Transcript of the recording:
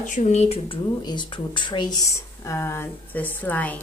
What you need to do is to trace this line.